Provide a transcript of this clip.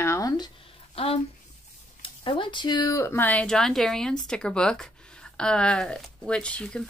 I went to my John Derian sticker book, which you can